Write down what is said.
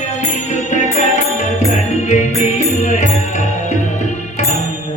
వినుత కన్న తండ్రి నీవయా.